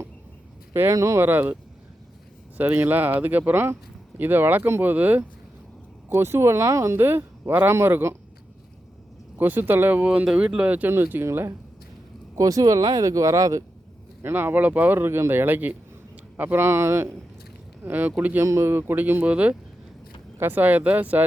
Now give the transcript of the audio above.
பேனும் வராது. சரிங்களா? அதுக்கப்புறம் இதை வளர்க்கும்போது கொசுவெல்லாம் வந்து வராமல் இருக்கும். கொசு தொல்லை இந்த வீட்டில் வச்சோன்னு வச்சுக்கோங்களேன், கொசுவெல்லாம் இதுக்கு வராது. ஏன்னா அவ்வளோ பவர் இருக்குது அந்த இலைக்கு. அப்புறம் குடிக்கும்போது கஷாயத்தை.